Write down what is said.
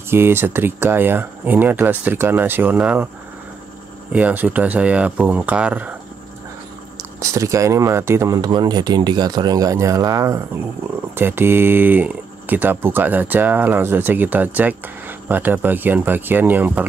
Setrika ya. Ini adalah setrika nasional yang sudah saya bongkar. Setrika ini mati teman-teman, jadi indikatornya nggak nyala. Jadi kita buka saja, langsung saja kita cek pada bagian-bagian yang perlu.